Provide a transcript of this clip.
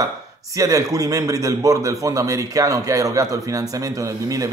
sia di alcuni membri del board del fondo americano che ha erogato il finanziamento nel